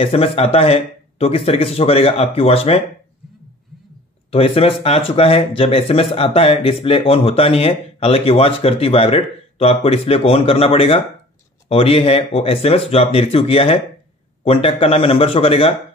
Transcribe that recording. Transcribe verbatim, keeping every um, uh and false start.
S M S आता है तो किस तरीके से शो करेगा आपकी वॉच में। तो S M S आ चुका है। जब S M S आता है डिस्प्ले ऑन होता नहीं है, हालांकि वॉच करती वाइब्रेट, तो आपको डिस्प्ले को ऑन करना पड़ेगा। और ये है वो S M S जो आपने रिसीव किया है। कॉन्टैक्ट का नाम है, नंबर शो करेगा।